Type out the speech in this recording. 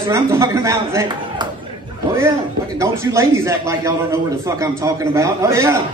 What I'm talking about. Is that, oh yeah, fucking don't you ladies act like y'all don't know what the fuck I'm talking about. Oh yeah.